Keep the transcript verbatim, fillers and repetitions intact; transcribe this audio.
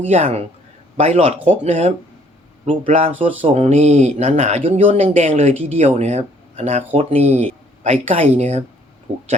อย่างใบหลอดครบนะครับ รูปร่างสวดทรงนี่หนาๆย่นๆแดงๆเลยทีเดียวนะครับ อนาคตนี่ไปใกล้นะครับ ถูกใจ